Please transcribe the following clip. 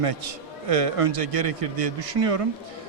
Önce gerekir diye düşünüyorum.